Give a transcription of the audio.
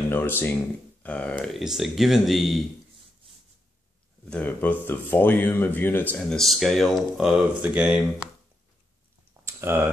Noticing is that given the both the volume of units and the scale of the game,